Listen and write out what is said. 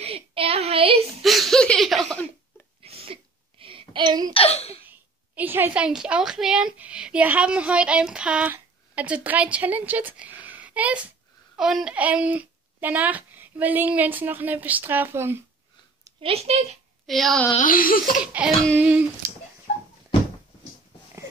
Er heißt Leon. Ich heiße eigentlich auch Leon. Wir haben heute ein paar, also drei Challenges. Und danach überlegen wir uns noch eine Bestrafung. Richtig? Ja.